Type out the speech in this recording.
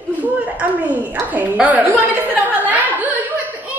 I mean, I can't even. You want me to sit on her lap? I'm good. You at the